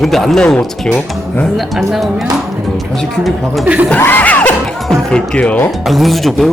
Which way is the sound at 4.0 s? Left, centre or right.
Left.